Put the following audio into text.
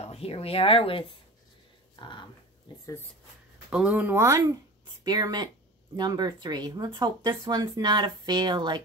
Here we are with, this is balloon one, experiment number 3. Let's hope this one's not a fail like